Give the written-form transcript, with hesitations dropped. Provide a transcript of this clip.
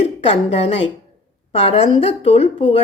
கண்டனை பரந்த தொல்புகழ்.